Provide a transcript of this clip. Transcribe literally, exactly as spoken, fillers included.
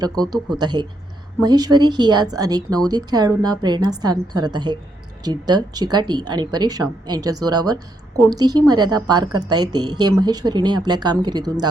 कौतुक होत आहे. महेश्वरी ही आज अनेक नवोदित खेळाडूंना प्रेरणास्थान ठरत आहे. जिद्द, चिकाटी आणि परिश्रम यांच्या जोरावर कोणतीही मर्यादा पार करता येते, हे महेश्वरीने आपल्या कामगिरीतून दाखवून.